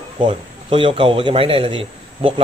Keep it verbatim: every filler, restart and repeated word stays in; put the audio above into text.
Của tôi yêu cầu với cái máy này là gì? Buộc.